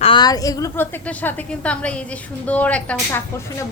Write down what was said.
আর এগুলো প্রত্যেকটার সাথে কিন্তু আমরা এই যে সুন্দর একটা হচ্ছে আকর্ষণীয়।